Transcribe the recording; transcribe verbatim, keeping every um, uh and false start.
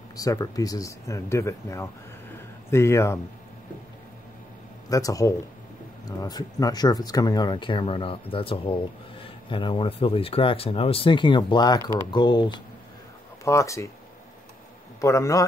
separate pieces in a divot now. The um, that's a hole. Uh, not sure if it's coming out on camera or not, but that's a hole. And I want to fill these cracks in. I was thinking of black or gold epoxy, but I'm not.